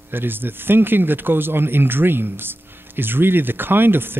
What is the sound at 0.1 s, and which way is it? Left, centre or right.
Speech, right.